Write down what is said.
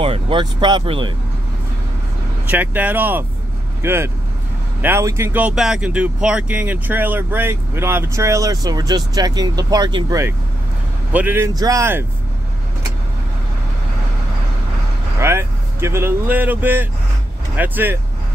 Works properly. Check that off. Good. Now we can go back and do parking and trailer brake. We don't have a trailer, so we're just checking the parking brake. Put it in drive. All right, give it a little bit. That's it.